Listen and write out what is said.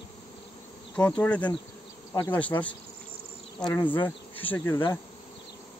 Kontrol edin arkadaşlar arınızı şu şekilde.